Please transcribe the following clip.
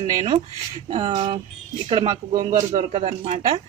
నేను. ఇక్కడ మాకు గోంగూర దొరకదనమాట.